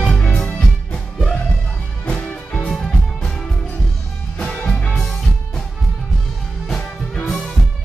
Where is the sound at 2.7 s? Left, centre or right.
Centre.